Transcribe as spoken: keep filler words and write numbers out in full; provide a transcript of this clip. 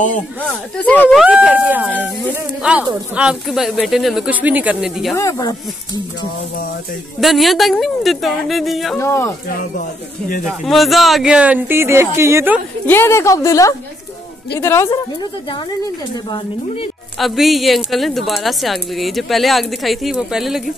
हाँ, आपके बेटे ने हमें कुछ भी नहीं करने दिया, धनिया तक नहीं मुझे तोड़ने दिया। मजा आ गया आंटी देख के। ये तो ये देखो अब्दुल्ला, इधर आओ जरा। अभी ये अंकल ने दोबारा से आग लगाई, जो पहले आग दिखाई थी वो पहले लगी थी।